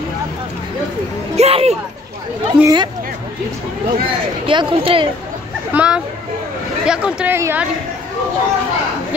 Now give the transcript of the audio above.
Yari. Ya encontré. Ma, ya encontré Yari.